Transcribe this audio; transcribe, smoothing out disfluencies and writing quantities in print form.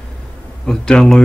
I'll download.